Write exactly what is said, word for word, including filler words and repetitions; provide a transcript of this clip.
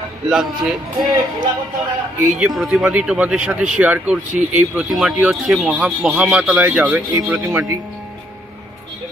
লাগছে। এই যে প্রতিমাটি তোমাদের সাথে শেয়ার করছি, এই প্রতিমাটি হচ্ছে মহা মহামাতলায় যাবে এই প্রতিমাটি।